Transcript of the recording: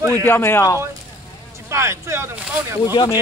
有标没有？ 100，最后两包尔。有标没？